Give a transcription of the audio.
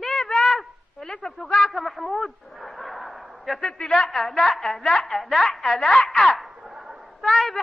ليه بس؟ لسه بتوجعك يا محمود؟ يا ستي لا لا لا لا لا. طيب.